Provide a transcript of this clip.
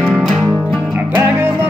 I pack up my